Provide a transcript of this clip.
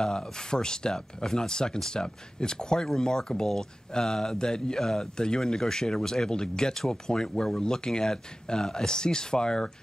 First step, if not second step. It's quite remarkable that the UN negotiator was able to get to a point where we're looking at a ceasefire.